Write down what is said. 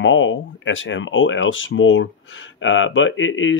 S-M-O-L, smol, but it is